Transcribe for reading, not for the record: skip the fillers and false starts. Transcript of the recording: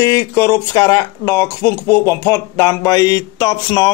គោរពសក្ការៈដ៏ខ្ពង់ខ្ពស់បំផុតដើម្បីតបស្នង។